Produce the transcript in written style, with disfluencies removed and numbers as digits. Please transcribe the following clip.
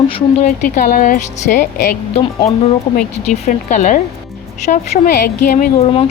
সুন্দর একটি কালার আসছে, একদম অন্যরকম একটি ডিফারেন্ট কালার। সবসময় একঘেয়েমি গরু মাংস।